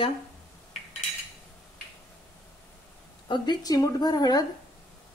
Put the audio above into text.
अगदी चिमूटभर हळद.